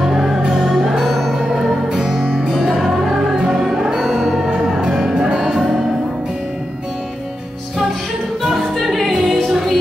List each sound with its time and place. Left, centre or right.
0.0 s music: centre
0.4 s music: centre
8.4 s music: centre